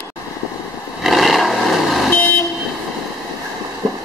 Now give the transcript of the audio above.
(no speech)